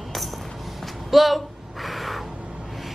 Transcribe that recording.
Blow.